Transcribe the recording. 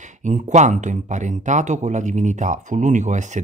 In quanto imparentato con la divinità, fu l'unico essere